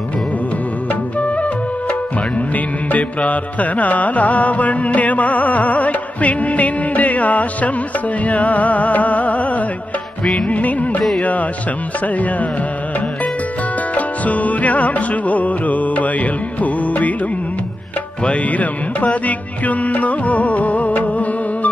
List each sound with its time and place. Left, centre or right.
1.2 s music: left
2.5 s carnatic music: left
10.5 s music: left
11.1 s carnatic music: left
13.9 s music: left
18.2 s carnatic music: left